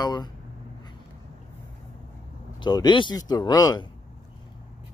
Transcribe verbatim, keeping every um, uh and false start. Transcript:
So this used to run.